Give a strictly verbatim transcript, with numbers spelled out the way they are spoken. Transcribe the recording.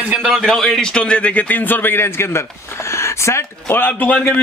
के अंदर और दिखाऊं एडी स्टोन, ये देखिए तीन सौ रुपए की रेंज के अंदर सेट। और आप दुकान के।